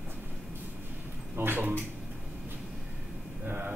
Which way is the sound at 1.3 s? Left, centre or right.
Right.